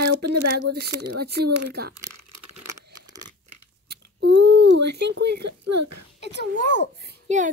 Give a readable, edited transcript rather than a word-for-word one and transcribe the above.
I opened the bag with a scissor. Let's see what we got. Ooh, I think we got, look. It's a wolf. Yeah.